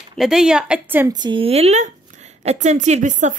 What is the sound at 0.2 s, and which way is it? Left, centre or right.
Speech, centre.